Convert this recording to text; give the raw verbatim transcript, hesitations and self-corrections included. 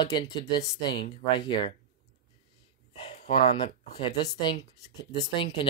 Into this thing right here. Hold on. Okay, this thing, this thing can.